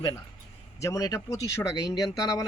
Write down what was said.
না। যেমন এটা 2500 টাকা ইন্ডিয়ান তানাবানা।